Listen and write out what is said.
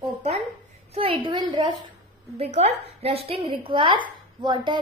Open, so it will rust because rusting requires water.